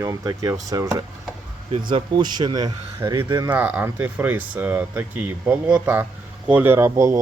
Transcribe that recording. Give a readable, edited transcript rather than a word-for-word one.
Ньому таке все вже підзапущене. Рідина, антифриз, такий болота, кольора болота.